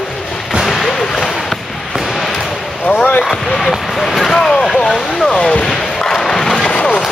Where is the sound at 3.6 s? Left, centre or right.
Centre.